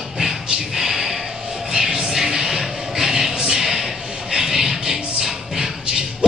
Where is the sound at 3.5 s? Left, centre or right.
Centre.